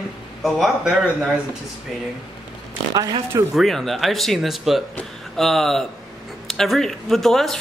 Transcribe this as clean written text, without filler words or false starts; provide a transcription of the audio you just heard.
A lot better than I was anticipating. I have to agree on that. I've seen this, but with the last